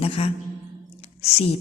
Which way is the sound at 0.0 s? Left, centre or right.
Left.